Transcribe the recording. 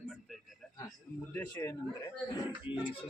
ಮಾಡ್ತಾ ಇದ್ದಾರೆ. ನಮ್ಮ ಉದ್ದೇಶ ಏನಂದರೆ ಈ.